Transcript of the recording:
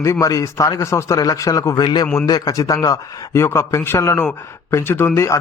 మరి స్థానిక సంస్థల ఎలక్షన్లకు వెళ్లే ముందే ఖచ్చితంగా ఈ యొక్క పెన్షన్లను పెంచుతుంది.